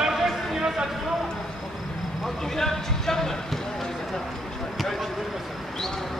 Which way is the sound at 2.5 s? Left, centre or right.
Centre.